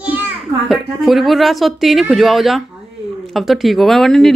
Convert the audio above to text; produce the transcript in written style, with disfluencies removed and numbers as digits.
पूरी पूरी रात सोती ही नहीं, खुजवा हो जा। अब तो ठीक होगा, वरना नहीं।